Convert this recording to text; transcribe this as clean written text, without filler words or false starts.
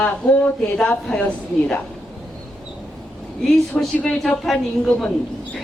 라고 대답하였습니다. 이 소식을 접한 임금은